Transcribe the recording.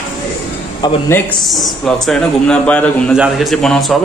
अब next vlog चाहिँ होइन, घुम्न बाहिर घुम्न जाँदाखेरि चाहिँ बनाउँछु अब।